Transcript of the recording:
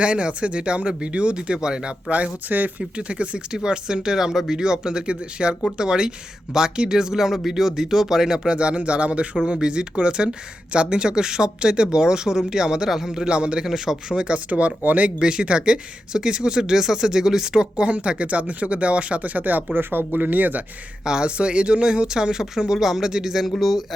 Design আছে যেটা আমরা ভিডিও দিতে পারি না, প্রায় হচ্ছে 50 থেকে 60%-এর আমরা ভিডিও আপনাদেরকে শেয়ার করতে পারি, বাকি ড্রেসগুলো আমরা ভিডিও দিতেও পারি না। আপনারা জানেন যারা আমাদের শোরুমে ভিজিট করেছেন, চাঁদনি চকের সবচাইতে বড় শোরুমটি আমাদের। আলহামদুলিল্লাহ আমাদের এখানে সবসময় কাস্টমার অনেক বেশি থাকে। সো কিছু কিছু ড্রেস আছে যেগুলো স্টক কম থাকে, চাঁদনি চকে দেওয়ার সাথে সাথে আপুরা সবগুলো নিয়ে যায়। সো এই জন্যই হচ্ছে আমি সবসময় বলবো, আমরা যে ডিজাইনগুলো